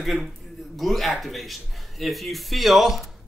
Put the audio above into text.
Good glute activation. If you feel